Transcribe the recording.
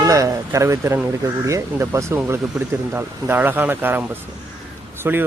கறவைத்திறன் இருக்கக்கூடிய இந்த பசு உங்களுக்கு பிடித்திருந்தால், இந்த அழகான காராம்பசு சுழி.